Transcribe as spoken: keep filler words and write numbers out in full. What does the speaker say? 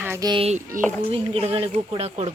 ಹಾಗೆ ಈ ಹೂವಿನ ಗಿಡಗಳಿಗೂ ಕೂಡ ಕೊಡ್ಬೋದು.